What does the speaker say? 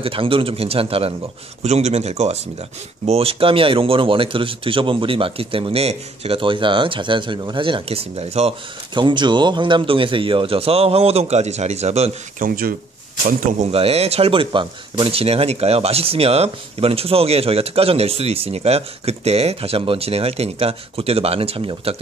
그 당도는 좀 괜찮다라는 거, 그 정도면 될 것 같습니다. 뭐 식감이야 이런 거는 워낙 드셔본 분이 많기 때문에 제가 더 이상 자세한 설명을 하진 않겠습니다. 그래서 경주 황남동에서 이어져서 황오동까지 자리 잡은 경주 전통 본가의 찰보리빵 이번에 진행하니까요. 맛있으면 이번엔 추석에 저희가 특가전 낼 수도 있으니까요. 그때 다시 한번 진행할 테니까 그때도 많은 참여 부탁드립니다.